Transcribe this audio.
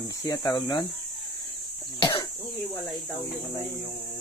Siya tawag nun? Yung hiwalay daw yung Wala yung.